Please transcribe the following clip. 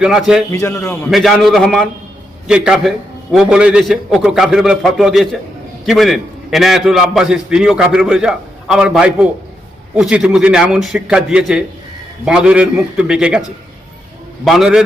আছে মিজানুর রহমান। মিজানুর রহমান কে কাফের ও বলে দিয়েছে, ওকে কাফের বলে ফতোয়া দিয়েছে। কি বলেন? এনায়েতুল আব্বাসী তিনিও কাফের বলে যা। আমার ভাইপো উচিত মতিন এমন শিক্ষা দিয়েছে, বাঁদরের মুখ তো বেঁকে গেছে, বানরের।